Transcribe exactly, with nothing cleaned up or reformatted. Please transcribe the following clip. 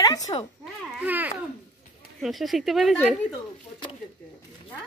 পেরেছো? হ্যাঁ, শিখতে পেরেছে।